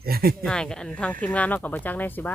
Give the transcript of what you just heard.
อ้ายก็อันทางทีมงานเนาะก็บ่จักได้สิบ